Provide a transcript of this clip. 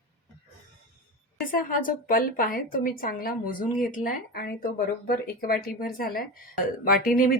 हा जो पल्प आहे तो मी चांगला मोजून घेतला आहे आणि तो बरोबर एक वाटीभर झाला आहे. वाटीने मी.